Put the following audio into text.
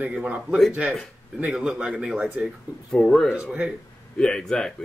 Nigga, when I look at Jax, the nigga look like a nigga like Ted Cruz. For real. Just with hair. Yeah, exactly.